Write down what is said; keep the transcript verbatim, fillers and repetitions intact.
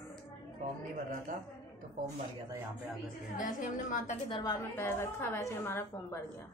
Form नहीं भर रहा था तो फॉर्म भर गया था यहाँ पे आकर के। जैसे हमने माता के दरबार में पैर रखा वैसे हमारा फॉर्म भर गया।